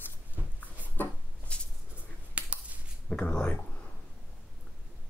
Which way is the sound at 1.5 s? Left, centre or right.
Left.